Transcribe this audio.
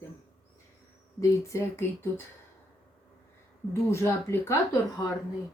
Дивіться, який тут дуже аплікатор гарний.